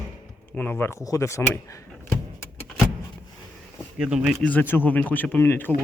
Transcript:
Вона вверх уходить в самий. Я думаю, із-за цього він хоче поміняти колодку.